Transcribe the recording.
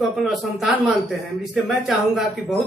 अपना संतान मानते हैं, इसलिए मैं चाहूंगा कि बहुत।